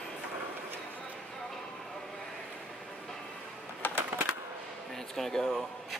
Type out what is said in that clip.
And it's going to go.